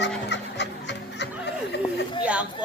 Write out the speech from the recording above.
என்.